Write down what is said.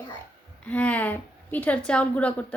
হ্যাঁ, পিঠার চাউল গুঁড়া করতে।